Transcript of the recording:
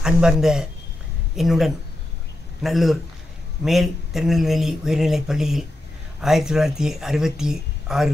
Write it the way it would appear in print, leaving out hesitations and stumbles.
அன்பார்ந்த என்னுடன் நல்லூர் மேல் திருநெல்வேலி உயர்நிலைப் பள்ளியில் 1966.